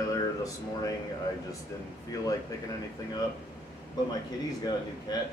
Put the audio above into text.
This morning, I just didn't feel like picking anything up, but my kitty's got a new cat.